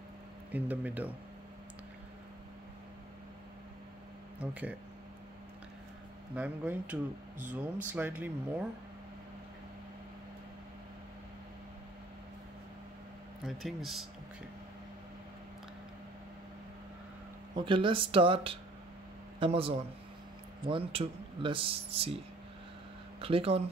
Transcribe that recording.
in the middle. Okay, now I'm going to zoom slightly more. I think it's okay. Okay, let's start Amazon. 1, 2, let's see. Click on.